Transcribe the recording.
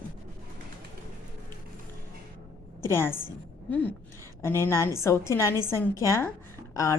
83. અને સૌથી નાની સંખ્યા.